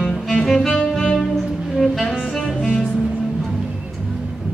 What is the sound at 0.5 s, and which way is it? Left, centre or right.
Music, centre.